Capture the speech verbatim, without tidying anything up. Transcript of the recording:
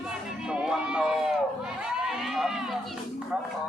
สุวรรณโน ครับ ครับ.